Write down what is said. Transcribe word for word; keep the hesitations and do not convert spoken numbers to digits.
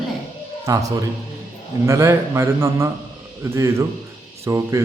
ആ സോറി, ഇന്നലെ മരുന്നൊന്ന് ഇത് ചെയ്തു, സ്റ്റോപ്പ് ചെയ്തു.